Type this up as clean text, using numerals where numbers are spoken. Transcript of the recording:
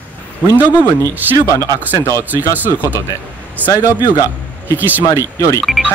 ウィンドウ部分にシルバーのアクセントを追加することで、サイドビューが引き締まり、よりハ